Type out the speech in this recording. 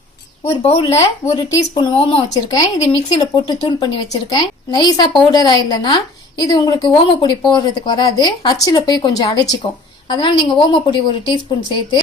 ஒரு பவுலில் 1 டீஸ்பூன் ஓமம் வச்சுருக்கேன். இது மிக்சியில் போட்டு தூள் பண்ணி வச்சுருக்கேன். நைஸாக பவுடராக இல்லைன்னா இது உங்களுக்கு ஓமப்பொடி போடுறதுக்கு வராது, அச்சில் போய் கொஞ்சம் அடைச்சிக்கும். அதனால் நீங்கள் ஓமப்பொடி 1 டீஸ்பூன் சேர்த்து.